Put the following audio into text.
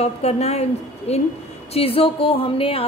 करना है। इन चीज़ों को हमने।